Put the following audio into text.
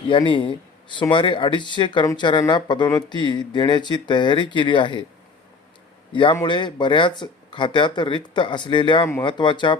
यांनी सुमारे 250 कर्मचाऱ्यांना पदोन्नती देण्याची तयारी केली आहे. यामुळे बऱ्याच खात्यात रिक्त असलेल्या महत्त्वाच्या.